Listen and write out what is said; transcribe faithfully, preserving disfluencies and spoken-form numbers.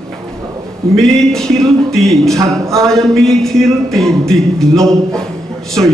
Mi thil tih that aia mi thil tih dik loh sawi.